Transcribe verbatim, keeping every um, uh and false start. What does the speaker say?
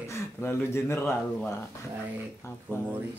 Terlalu general, Pak. Baik, Apa? Humoris.